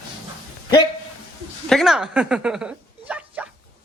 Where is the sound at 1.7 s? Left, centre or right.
Centre.